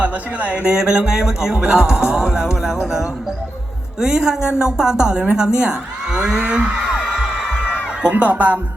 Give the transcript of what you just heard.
เราชื่ออะไร เนไปแล้วไงเมื่อกี้ ไปแล้ว พูดแล้วพูดแล้วพูดแล้ว เฮ้ยถ้างั้นน้องปาล์มต่อเลยไหมครับเนี่ย โอ้ย ผมต่อปาล์ม